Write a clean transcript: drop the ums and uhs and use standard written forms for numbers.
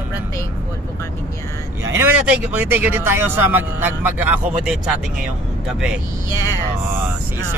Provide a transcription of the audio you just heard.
Sobrang thankful po kami niyan. Yeah. Anyway, thank you din tayo sa mag-accommodate sa atin ngayong gabi. Yes. Oo, si Sir.